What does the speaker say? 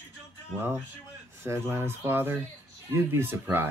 Well, said Lena's father, you'd be surprised.